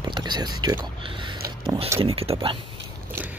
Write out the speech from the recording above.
Importa que sea así chueco. Vamos, tiene que tapar.